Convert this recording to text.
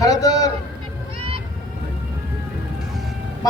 खरं तर.